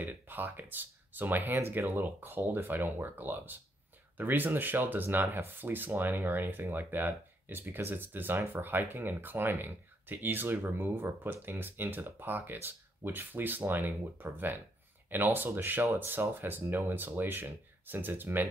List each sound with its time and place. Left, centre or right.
0.0 s speech: right